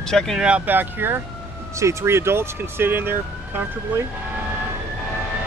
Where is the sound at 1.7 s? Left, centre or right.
Right.